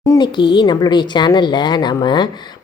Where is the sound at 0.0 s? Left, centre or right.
Centre.